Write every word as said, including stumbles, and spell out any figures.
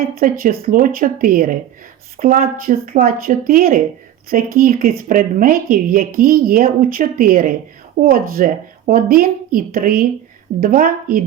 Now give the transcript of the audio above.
Число чотири. Склад числа чотири – це кількість предметів, які є у чотири. Отже, один і три, два і